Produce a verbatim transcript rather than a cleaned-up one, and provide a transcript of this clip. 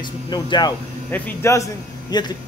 No doubt. If he doesn't, you have to.